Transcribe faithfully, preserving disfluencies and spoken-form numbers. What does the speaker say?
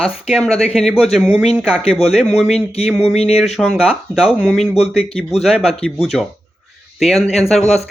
আজকে আমরা দেখে নিব যে মুমিন কাকে বলে, মুমিন কি, মুমিনের সংজ্ঞা দাও, মুমিন বলতে কি বোঝায় বা কি বুঝো। তো অ্যান্সারগুলো।